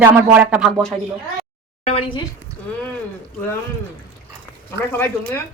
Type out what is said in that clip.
আমার বর একটা ভাগ বসাই দিল। বানিয়েছিস? আমরা সবাই জমে।